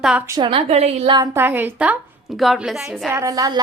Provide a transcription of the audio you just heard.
ಕ್ಷಣಗಳೇ ಇಲ್ಲ ಅಂತ ಹೇಳ್ತಾ, God bless you. ಯಾರೆಲ್ಲ.